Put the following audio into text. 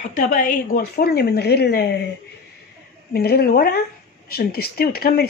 حطها بقى إيه جوه الفرن من غير الورقة عشان تستوي وتكمل.